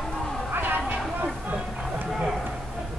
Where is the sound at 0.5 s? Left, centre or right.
Right.